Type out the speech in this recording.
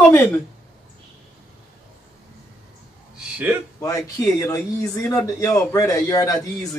Coming. Shit. Boy, K, you know, easy, you know, yo, brother, you're not easy.